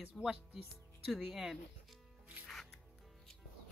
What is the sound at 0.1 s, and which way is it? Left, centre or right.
Speech, centre.